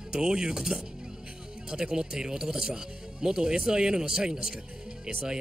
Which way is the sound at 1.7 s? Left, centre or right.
Right.